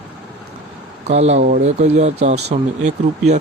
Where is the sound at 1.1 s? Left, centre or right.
Right.